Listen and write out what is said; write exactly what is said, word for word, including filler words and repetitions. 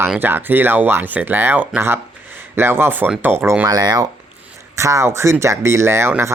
หลังจากที่เราหว่านเสร็จแล้วนะครับ แล้วก็ฝนตกลงมาแล้ว ข้าวขึ้นจากดินแล้วนะครับ